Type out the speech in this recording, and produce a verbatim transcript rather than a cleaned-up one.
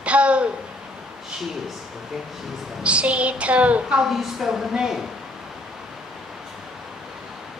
Thư. She is, okay? She is Thư. She Thư. How do you spell her name?